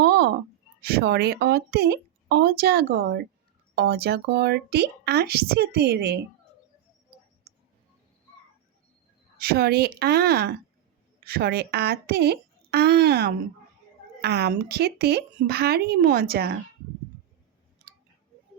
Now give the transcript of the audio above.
অ, স্বরে অতে অজাগর, অজাগরটি আসছে তেরে। স্বরে আ, স্বরে আতে আম, আম খেতে ভারী মজা।